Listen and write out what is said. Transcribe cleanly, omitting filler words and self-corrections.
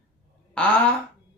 આ.